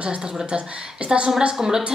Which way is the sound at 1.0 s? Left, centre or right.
Right.